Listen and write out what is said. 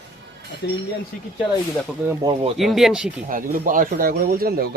আচ্ছা, ইন্ডিয়ান সিকির চারা এই যে দেখো, বড় বড় ইন্ডিয়ান সিকি। হ্যাঁ, যেগুলো 1200 টাকা করে বলছিলাম, দেখো।